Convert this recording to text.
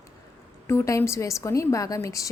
2 times వేసుకొని బాగా mix.